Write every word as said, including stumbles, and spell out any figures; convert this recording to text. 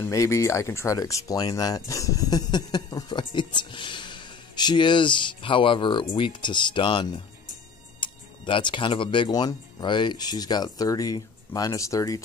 Maybe I can try to explain that, right? She is, however, weak to stun. That's kind of a big one, right? She's got thirty, minus thirty.